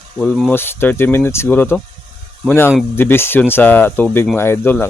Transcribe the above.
Almost 30 minutes siguro to. Muna ang division sa tubig, mga idol.